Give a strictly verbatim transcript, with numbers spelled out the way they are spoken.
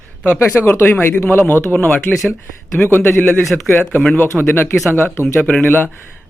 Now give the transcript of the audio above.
तर अपेक्षा करतो ही माहिती तुम्हाला महत्त्वपूर्ण वाटली असेल. तुम्ही कोणत्या जिल्ह्यातील शेतकरी आहात, कमेंट बॉक्समध्ये नक्की सांगा. तुमच्या प्रेरणेला.